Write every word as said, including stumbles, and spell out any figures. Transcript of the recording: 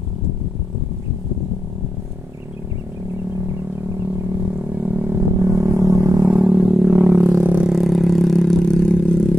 (no speech)